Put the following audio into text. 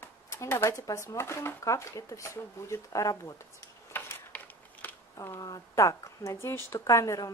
И давайте посмотрим, как это все будет работать. Так, надеюсь, что камера у